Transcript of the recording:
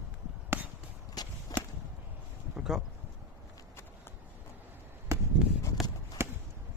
Encore.